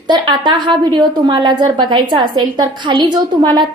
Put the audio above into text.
तर आता हा व्हिडिओ तुम्हाला जर बघायचा असेल तर खाली जो तुम्हाला